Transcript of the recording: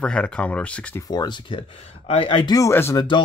Never had a Commodore 64 as a kid. I do as an adult.